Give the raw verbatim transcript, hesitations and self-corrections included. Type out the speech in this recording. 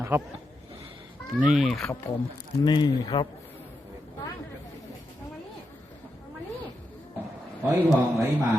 ครับ นี่ครับผม นี่ครับ หอยทองไหลมา